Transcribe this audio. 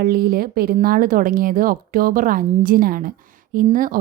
പള്ളിയിൽ പെരുന്നാൾ തുടങ്ങിയത് ഒക്ടോബർ 5-നാണ്. ഇന്ന്.